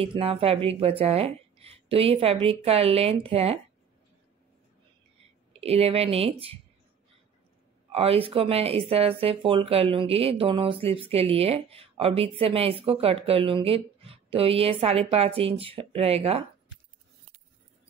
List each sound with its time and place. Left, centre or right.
0.0 s speech: right
5.5 s speech: right
7.9 s speech: right